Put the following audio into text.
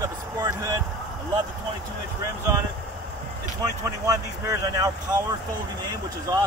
Got the sport hood. I love the 22-inch rims on it. In 2021, these mirrors are now power folding in, which is awesome.